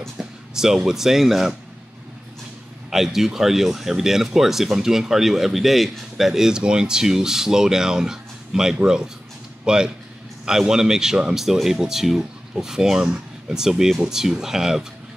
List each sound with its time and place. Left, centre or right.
0.2 s speech: centre
2.9 s speech: centre